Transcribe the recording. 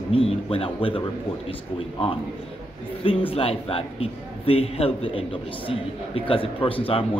Mean when a weather report is going on. Things like that, they help the NWC because the persons are more